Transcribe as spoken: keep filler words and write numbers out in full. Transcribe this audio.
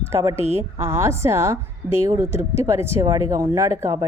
కాబట్టి ఆ ఆశ దేవుడు తృప్తిపరిచేవాడిగా ఉన్నాడు కాబట్టి.